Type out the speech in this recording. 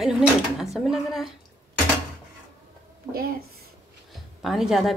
होने में इतना समय लग रहा है। यस। पानी ज़्यादा।